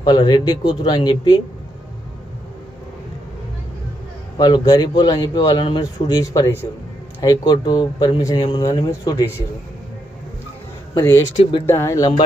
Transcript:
వాళ్ళ రెడ్డి కూతురు అని చెప్పి, వాళ్ళు గరీబోళ్ళు అని చెప్పి వాళ్ళని మీరు సూట్ చేసి పడేసారు. High court permission ఏముందని మీరు సూట్ చేసారు. మరి ఎస్టీ బిడ్డ లంబాడి.